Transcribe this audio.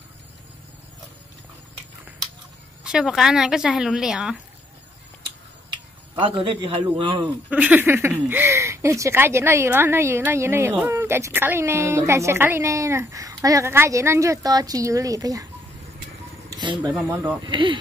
Sao bà cái này có sao hay lùn liền? Cá cơ đấy chỉ hai lùn không? Chỉ cái gì nó gì đó, nó gì nó gì nó gì, chả chỉ cá đi nè, chả chỉ cá đi nè. Hồi cái gì nó chưa to chỉ giữ li bây giờ. Em bảy món đó.